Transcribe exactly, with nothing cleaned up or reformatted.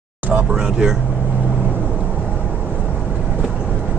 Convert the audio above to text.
Stop around here.